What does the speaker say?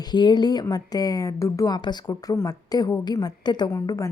ಹೇಳಿ ಮತ್ತೆ ದುಡ್ಡು ವಾಪಸ್ ಕೊಟ್ಟರು. ಮತ್ತೆ ಹೋಗಿ ಮತ್ತೆ ತೊಗೊಂಡು ಬಂದೆ.